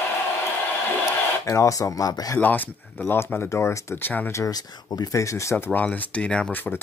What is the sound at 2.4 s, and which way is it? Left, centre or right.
Speech, left.